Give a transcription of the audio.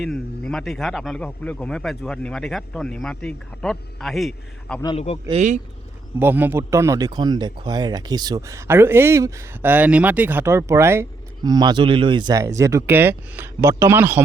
নিমাতী ঘাট আপোনালোকে সকলোৱে গমেই পায়, যোৰহাট নিমাতী ঘাট। তো নিমাতী ঘাটত আহি আপোনালোকক এই ব্ৰহ্মপুত্ৰ নদীখন দেখুৱাই ৰাখিছোঁ। আৰু এই নিমাতী ঘাটৰ পৰাই মাজুলীলৈ যায়, যিহেতুকে বৰ্তমান।